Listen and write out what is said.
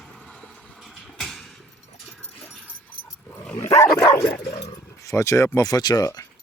Faça yapma faça.